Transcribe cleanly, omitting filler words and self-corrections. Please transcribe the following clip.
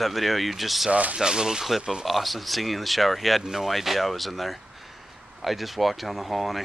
That video you just saw, that little clip of Austin singing in the shower, he had no idea I was in there. I just walked down the hall and I